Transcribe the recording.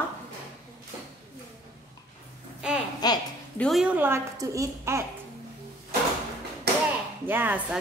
Egg. Egg. Do you like to eat egg? Yeah. Yes.